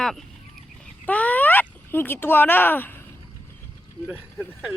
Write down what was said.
ครับ ป๊าดมีกี่ตัวเด้อ